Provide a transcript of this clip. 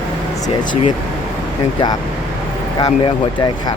เสียชีวิตเนื่องจาก กล้ามเนื้อหัวใจขาด